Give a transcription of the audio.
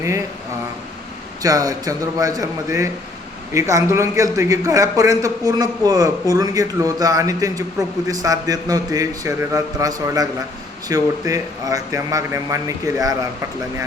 आणि चंद्रबाजारमध्ये एक आंदोलन केलं होतं की गळ्यापर्यंत पूर्ण पुरून घेतलं होतं आणि त्यांची प्रकृती साथ देत नव्हते, शरीरात त्रास व्हायला लागला. शेवट ते त्या मागण्या मान्य केल्या RR पाटलांनी.